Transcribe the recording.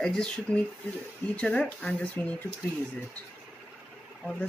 Edges should meet each other and just we need to crease it. All the